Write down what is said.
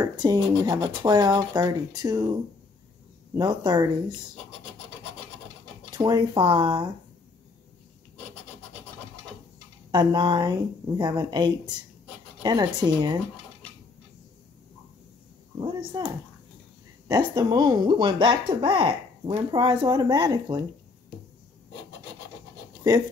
13, we have a 12, 32, no 30s, 25, a 9, we have an 8, and a 10. What is that? That's the moon. We went back to back. Win prize automatically. 15.